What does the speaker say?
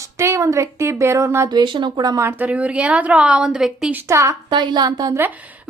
ಅಷ್ಟೇ ಒಂದು ವ್ಯಕ್ತಿ ಬೇರೆಯವ್ರನ್ನ ದ್ವೇಷನೂ ಕೂಡ ಮಾಡ್ತಾರೆ. ಇವ್ರಿಗೆ ಏನಾದ್ರೂ ಆ ಒಂದು ವ್ಯಕ್ತಿ ಇಷ್ಟ ಆಗ್ತಾ ಇಲ್ಲ ಅಂತ ಅಂದ್ರೆ.